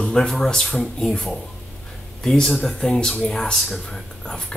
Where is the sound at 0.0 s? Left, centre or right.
Centre.